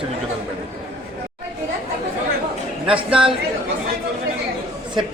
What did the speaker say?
Regional manager. National.